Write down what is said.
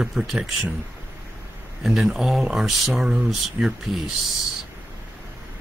Protection, and in all our sorrows your peace.